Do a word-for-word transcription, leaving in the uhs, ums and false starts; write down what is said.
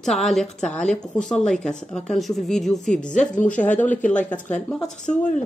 تعاليق تعاليق، وخصوصا اللايكات. راه كنشوف الفيديو فيه بزاف المشاهدة ولكن اللايكات قلال، ما غتخسروا والو.